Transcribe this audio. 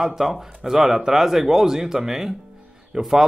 E tal. Mas olha, atrás é igualzinho também. Eu falo.